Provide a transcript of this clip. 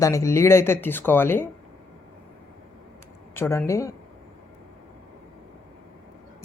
దానికి లీడ్ అయితే తీసుకోవాలి. చూడండి.